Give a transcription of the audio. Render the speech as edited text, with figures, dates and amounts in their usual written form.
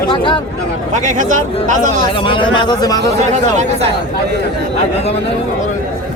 পাকা 1000 তাজা মাছ। মাছ আছে, মাছ আছে।